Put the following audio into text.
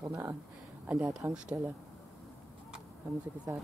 Vorne an der Tankstelle, haben sie gesagt.